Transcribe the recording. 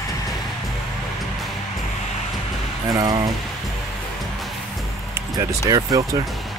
And got this air filter.